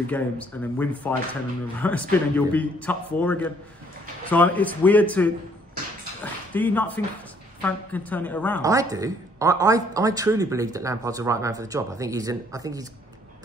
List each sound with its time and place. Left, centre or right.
0.0 s a man's voice: centre
6.5 s a man's voice: centre
8.6 s a woman's voice: centre